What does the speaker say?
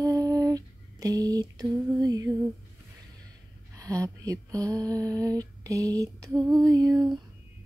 Birthday to you. Happy birthday to you.